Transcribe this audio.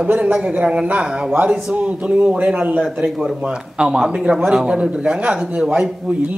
பேர் என்ன கேட்குறாங்கன்னா, வாரிசும் துணிவும் ஒரே நாளில் திரைக்கு வருமா அப்படிங்கிற மாதிரி கேட்டுட்டு இருக்காங்க. அதுக்கு வாய்ப்பு இல்லை.